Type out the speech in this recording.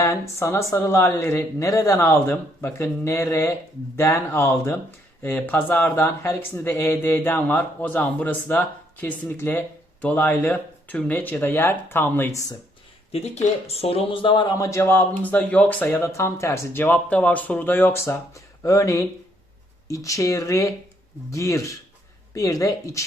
Ben sana sarı laleleri nereden aldım? Bakın nereden aldım? Pazardan, her ikisinde de ED'den var. O zaman burası da kesinlikle dolaylı tümleç ya da yer tamlayıcısı. Dedik ki sorumuzda var ama cevabımızda yoksa ya da tam tersi cevapta var soruda yoksa, örneğin içeri gir, bir de.